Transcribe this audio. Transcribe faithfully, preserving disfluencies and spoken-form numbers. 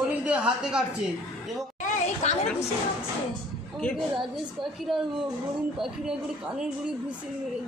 দিয়ে হাতে কাটছে এবং এই কানের ঘুষি মারছে আমাকে। রাজেশ পাখিরা, বরুণ পাখিরা করে কানের গুড়ি ঘুষি মেরে।